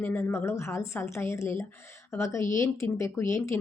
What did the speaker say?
ನನ್ನ ಮಗಳಿಗೆ ಹಾಲು ಸಾಲ್ತಾ ಇರಲಿಲ್ಲ. ಆವಾಗ ಏನು ತಿನ್ನಬೇಕು, ಏನು.